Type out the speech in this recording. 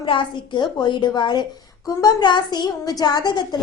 ராசிக்கு போயிடுவாரு. கும்பம் ராசி உங்க ஜாதகத்துல.